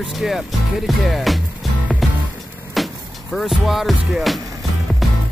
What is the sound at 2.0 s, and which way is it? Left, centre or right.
Music, centre.